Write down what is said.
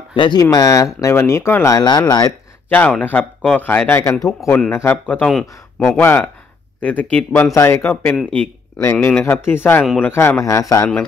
และที่มาในวันนี้ก็หลายร้านหลายเจ้านะครับ ก็ขายได้กันทุกคนนะครับ ก็ต้องบอกว่าเศรษฐกิจบอนไซก็เป็นอีกแหล่งหนึ่งนะครับ ที่สร้างมูลค่ามหาศาลเหมือน